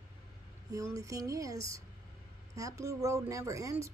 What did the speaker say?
The only thing is, that blue road never ends.